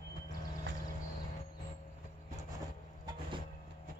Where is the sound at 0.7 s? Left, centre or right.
Right.